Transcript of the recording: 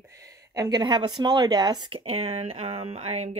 am going to have a smaller desk, and I am